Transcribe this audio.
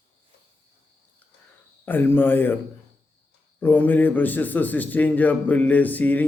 അൽമായർ. റോമിലെ പ്രശസ്ത cysteine ചാപ്പലിലെ ceiling.